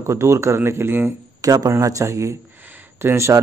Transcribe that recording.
को दूर करने के लिए क्या पढ़ना चाहिए। तो इंशाअल्लाह।